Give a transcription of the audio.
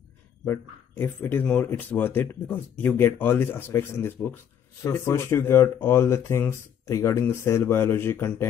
But if it is more, it's worth it because you get all these aspects in these books. So first you got all the things regarding the cell biology content.